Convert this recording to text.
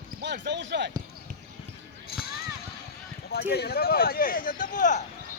Макс, заужай. Давай, Деня, давай, Деня, давай.